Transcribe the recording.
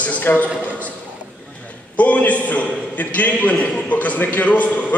Сільське господарство. Повністю підкріплені показники росту.